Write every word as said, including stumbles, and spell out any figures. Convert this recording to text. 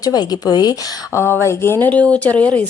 വൈകിപ്പോയി. വൈകിയതിനൊരു ചെറിയ റീസൺ.